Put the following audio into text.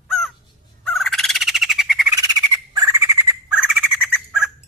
(no speech)